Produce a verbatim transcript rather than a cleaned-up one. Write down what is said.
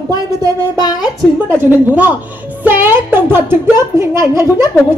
Quay vê tê vê ba ét chín của Đài Truyền hình Phú Thọ sẽ tường thuật trực tiếp hình ảnh hạnh phúc nhất của cô.